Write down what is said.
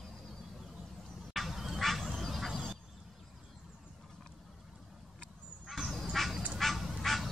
(no speech)